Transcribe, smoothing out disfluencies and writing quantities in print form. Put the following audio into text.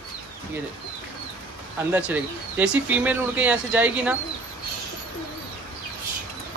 ये देखो अंदर चलेगी, जैसी फीमेल उड़ के यहाँ से जाएगी ना।